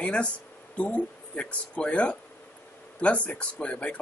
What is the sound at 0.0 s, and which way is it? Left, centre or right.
Speech, centre.